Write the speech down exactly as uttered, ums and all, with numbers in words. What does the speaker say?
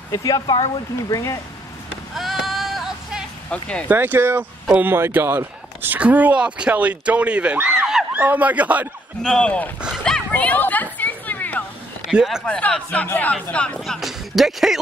If you have firewood, can you bring it? Uh, I'll check. Okay. Thank you. Oh my god. Screw off, Kelly. Don't even. Oh my god. No. Is that real? That's seriously real. Yeah. Stop, stop, stop, stop, stop. Get Caitlin.